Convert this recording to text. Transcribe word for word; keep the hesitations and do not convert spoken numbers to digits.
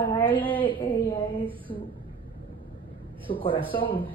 Para él, ella es su, su corazón.